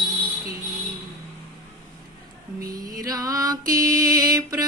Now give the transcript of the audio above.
की। मीरा के।